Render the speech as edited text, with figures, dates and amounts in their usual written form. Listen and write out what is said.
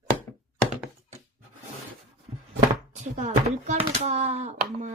제가 밀가루가 엄마.